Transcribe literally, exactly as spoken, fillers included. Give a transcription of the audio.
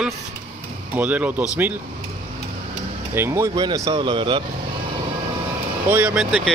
Golf, modelo dos mil, en muy buen estado, la verdad. Obviamente que